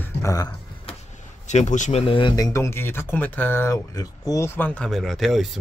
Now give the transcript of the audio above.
지금 보시면은 냉동기 타코메타 있고 후방 카메라 되어 있습니다.